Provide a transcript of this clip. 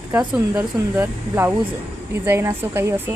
इतका सुंदर सुंदर ब्लाऊज डिझाईन असो, काही असो.